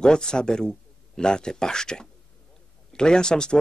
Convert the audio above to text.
God saberu, na te pašće. Gle, ja sam stvorio.